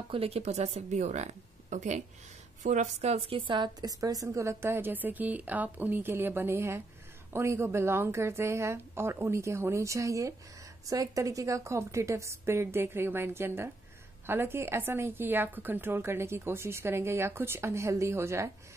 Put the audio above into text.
आपको लेके पॉजेसिव भी हो रहा है। Okay, four of sculls के साथ इस पर्सन को लगता है जैसे कि आप उन्हीं के लिए बने हैं, उन्हीं को बिलोंग करते हैं और उन्हीं के होने चाहिए। सो एक तरीके का कॉम्पिटिटिव स्पिरिट देख रही हूँ मैं इनके अंदर। हालांकि ऐसा नहीं कि ये आपको कंट्रोल करने की कोशिश करेंगे या कुछ अनहेल्दी हो जाए।